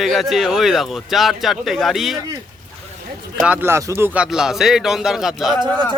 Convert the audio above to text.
গেছে। ওই দেখো চারটে গাড়ি, কাতলা, শুধু কাতলা, সেই ডন্দার কাতলা।